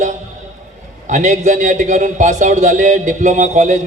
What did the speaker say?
अनेक जण या ठिकाणून पासआउट झाले, डिप्लोमा कॉलेज.